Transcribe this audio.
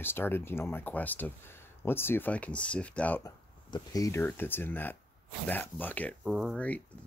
I started, you know, my quest of let's see if I can sift out the pay dirt that's in that bucket right